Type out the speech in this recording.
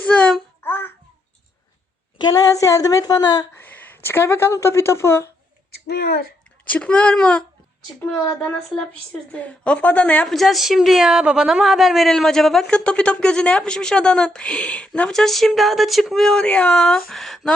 Kızım. Gel Ayaz, yardım et bana. Çıkar bakalım topi topu. Çıkmıyor. Çıkmıyor mu? Çıkmıyor, Ada nasıl yapıştırdı? Of Ada, ne yapacağız şimdi ya? Babana mı haber verelim acaba? Bakın topi top gözüne yapışmış Adanın. Ne yapacağız şimdi, Ada çıkmıyor ya. Ne